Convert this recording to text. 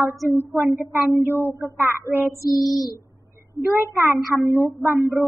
จึงควรกตัญญูกตเวที ด้วยการทำนุบำรุ